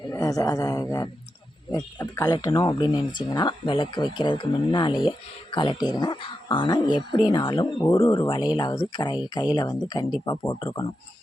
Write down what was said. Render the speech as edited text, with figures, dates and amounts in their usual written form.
அதை கழட்டணும் அப்படின்னு நினச்சிங்கன்னா விளக்கு வைக்கிறதுக்கு முன்னாலேயே கழட்டிடுங்க. ஆனால் எப்படினாலும் ஒரு ஒரு வளையலாவது கையில் வந்து கண்டிப்பாக போட்டிருக்கணும்.